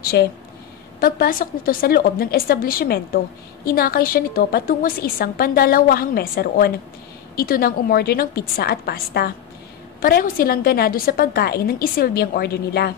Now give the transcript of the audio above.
Pagpasok nito sa loob ng establishmento, inakay siya nito patungo sa isang pandalawahang mesa roon. Ito nang umorder ng pizza at pasta. Pareho silang ganado sa pagkain nang isilbi ang order nila.